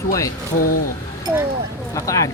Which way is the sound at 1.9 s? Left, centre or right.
Left.